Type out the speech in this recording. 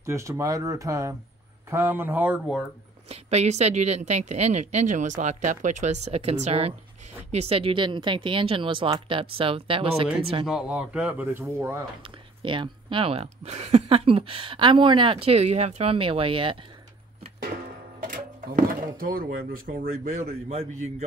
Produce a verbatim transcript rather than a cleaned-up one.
Just a matter of time. Time and hard work. But you said you didn't think the en- engine was locked up, which was a concern. You said you didn't think the engine was locked up, so that was a No, the engine's concern. not locked up, but it's wore out. Yeah. Oh, well. I'm, I'm worn out, too. You haven't thrown me away yet. I'm not gonna throw it away. I'm just gonna rebuild it. Maybe you can go.